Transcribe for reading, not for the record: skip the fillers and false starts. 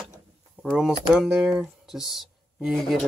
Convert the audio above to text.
We're almost done there. Just you get